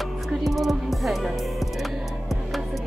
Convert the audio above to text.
作り物みたいな。高すぎ。